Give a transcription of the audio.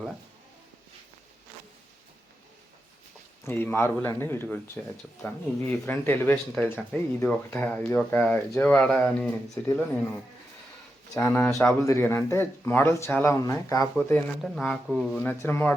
ఈ మార్బుల్ అండి, వీటి గురించి చెప్తాను. ఇవి front elevation tiles అండి. ఇది ఒక విజయవాడ అనే సిటీలో నేను చాలా షాపులు తిరిగాను. అంటే మోడల్స్ చాలా ఉన్నాయి, కాకపోతే ఏంటంటే నాకు నచ్చిన మోడల్.